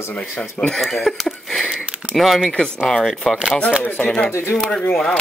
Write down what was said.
Doesn't make sense, but okay. No, I mean, because... Alright, fuck. I'll start with Sun and Moon. Do whatever you want.